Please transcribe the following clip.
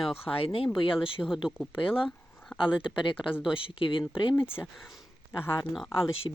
Неохайний, бо я лише його докупила, але тепер якраз дощики він прийметься гарно, але ще.